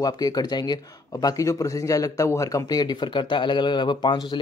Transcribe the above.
वो आपके कट जाएंगे। और बाकी जो प्रोसेसिंग चार्ज लगता है वो हर कंपनी का डिफर करता है, अलग अलग, लगभग 500 से।